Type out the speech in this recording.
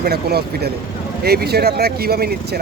না কোনো হসপিটালে। এই বিষয়টা আপনারা কীভাবে নিচ্ছেন?